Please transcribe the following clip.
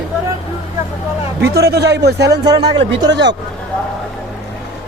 ভিতরে তো যাইবো, স্যালেন্সারে না গেলে ভিতরে যাও।